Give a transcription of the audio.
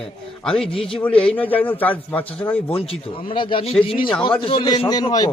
আমি দিয়েছি বলে এই নয় যে একদম তার বাচ্চার সঙ্গে আমি বঞ্চিত। আমরা জানি সেই জন্য আমাদের সঙ্গে জিনিসপত্র লেনদেন হয়। সম্পর্ক।